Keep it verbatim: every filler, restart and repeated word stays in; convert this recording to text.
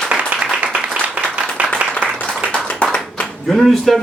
Gönül isterdi.